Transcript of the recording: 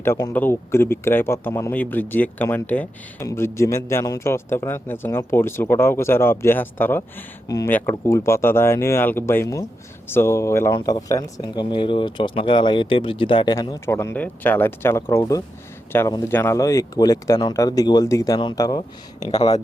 ఉండదు, ఉక్కిరి బిక్కిరి అయిపోతాం మనము ఈ బ్రిడ్జి ఎక్కామంటే. బ్రిడ్జి మీద జనం చూస్తే ఫ్రెండ్స్ నిజంగా పోలీసులు కూడా ఒకసారి ఆఫ్ చేసేస్తారు, ఎక్కడ కూలిపోతుందా అని వాళ్ళకి భయము. సో ఇలా ఉంటుంది ఫ్రెండ్స్. ఇంకా మీరు చూస్తున్నారు కదా, అలాగైతే బ్రిడ్జి దాటేసాను చూడండి. చాలా అయితే చాలా క్రౌడ్, చాలామంది జనాలు ఎక్కువ ఎక్కుతూనే ఉంటారు, దిగువలు దిగుతూనే ఉంటారు. ఇంకా అలా.